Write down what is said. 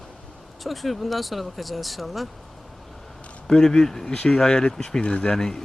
Çok şükür bundan sonra bakacağız inşallah. Böyle bir şey hayal etmiş miydiniz? Yani.